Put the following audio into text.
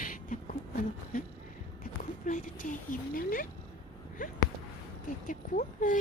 จับคุกเหรอลูกฮะ จับคุกเลยจนเจเห็นแล้วนะ ฮะ เจจับคุกเลย